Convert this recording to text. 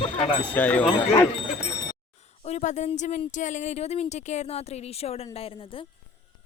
ഇഷ യോഗ. ഒരു 15 മിനിറ്റ് അല്ലെങ്കിൽ 20 മിനിറ്റൊക്കെ ആയിരുന്നു ആ 3D show അവിടെ ഉണ്ടായിരുന്നത്.